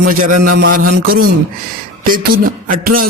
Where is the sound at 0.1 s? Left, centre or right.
Right.